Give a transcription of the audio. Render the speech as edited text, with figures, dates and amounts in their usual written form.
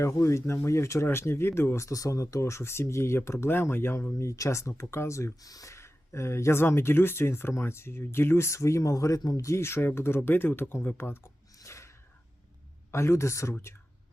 Реагують на моє вчорашнє відео стосовно того, що в сім'ї є проблема, я вам її чесно показую. Я з вами ділюсь цією інформацією, ділюсь своїм алгоритмом дій, що я буду робити у такому випадку. А люди сруть.